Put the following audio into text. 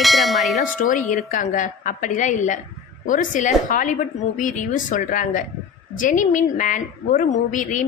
நினைக்கிற மாதிரிலாம் ஸ்டோரி இருக்காங்க, அப்படிலாம் இல்லை. ஒரு சிலர் Hollywood movie review சொல்கிறாங்க. ஜெனி மின் மேன் ஒரு மூவி.